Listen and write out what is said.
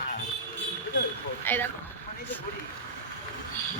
এই দেখো।